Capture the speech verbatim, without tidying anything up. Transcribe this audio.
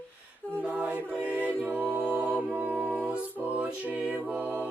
Най при ньому спочиває.